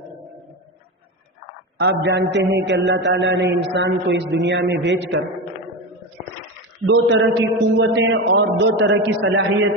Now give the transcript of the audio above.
आप जानते हैं कि अल्लाह ताला ने इंसान को इस दुनिया में भेजकर दो तरह की कुव्वतें और दो तरह की सलाहियत।